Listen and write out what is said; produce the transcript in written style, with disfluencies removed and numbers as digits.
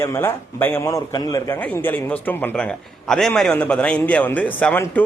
மேலே பயங்கரமான ஒரு கண்ணில் இருக்காங்க. இந்தியாவில் இன்வெஸ்ட்டும் பண்ணுறாங்க. அதே மாதிரி வந்து பார்த்தீங்கன்னா இந்தியா வந்து 7 to